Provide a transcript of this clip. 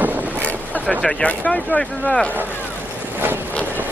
That's a young guy driving that.